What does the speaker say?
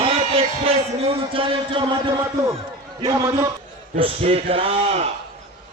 Bharat express news चॅनलच्या माध्यमातून या मधून कुस्ती करा.